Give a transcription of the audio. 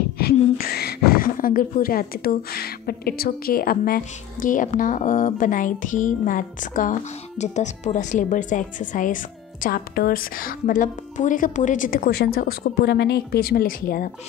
अगर पूरे आते तो, but it's okay. अब मैं ये अपना बनाई थी मैथ्स का जितना पूरा सिलेबस है, एक्सरसाइज, चैप्टर्स, मतलब पूरे के पूरे जितने क्वेश्चन है उसको पूरा मैंने एक पेज में लिख लिया था।